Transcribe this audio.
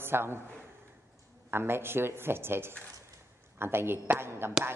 Song and make sure it fitted. And then you'd bang and bang.